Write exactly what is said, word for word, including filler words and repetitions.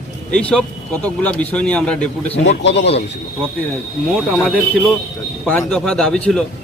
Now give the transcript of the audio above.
এইসব কতকগুলা বিষয় নিয়ে আমরা ডেপুটেশন। মোট কত কথা ছিল? প্রতি মোট আমাদের ছিল পাঁচ দফা দাবি ছিল।